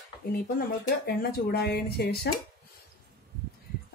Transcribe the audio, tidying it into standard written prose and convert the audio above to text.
ഇനിയിപ്പം നമ്മൾക്ക് എണ്ണ ചൂടായതിന് ശേഷം